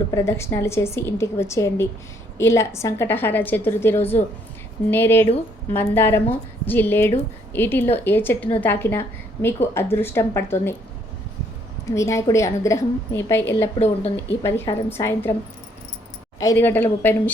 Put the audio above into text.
ప్రదక్షిణాలు చేసి ఇంటికి వచ్చేయండి. ఇలా సంకటహర చతుర్థి రోజు నేరేడు, మందారము, జిల్లేడు వీటిల్లో ఏ చెట్టును తాకినా మీకు అదృష్టం పడుతుంది. వినాయకుడి అనుగ్రహం మీపై ఎల్లప్పుడూ ఉంటుంది. ఈ పరిహారం సాయంత్రం 5:30.